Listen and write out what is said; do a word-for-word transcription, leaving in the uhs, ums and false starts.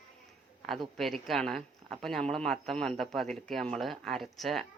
അത് ഉപ്പേരിക്കാണ്. അപ്പം നമ്മൾ മത്തൻ വെന്തപ്പോൾ അതിലേക്ക് നമ്മൾ അരച്ച.